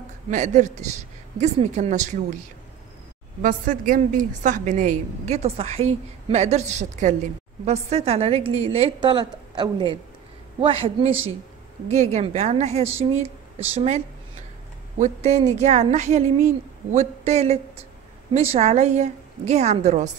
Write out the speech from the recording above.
ما قدرتش، جسمي كان مشلول. بصيت جنبي صاحبي نايم، جيت اصحيه ما قدرتش اتكلم. بصيت على رجلي لقيت 3 أولاد، واحد مشي جه جنبي على الناحية الشمال، والتاني جه على الناحية اليمين، والتالت مشي عليا جه عند راسي.